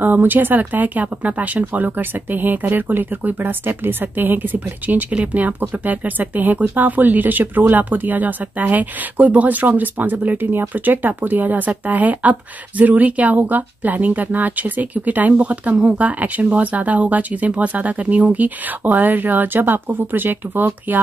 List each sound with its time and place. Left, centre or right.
0.0 s speech: right